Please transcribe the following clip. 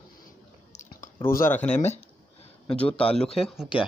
रोज़ा रखने में जो ताल्लुक़ है वो क्या है।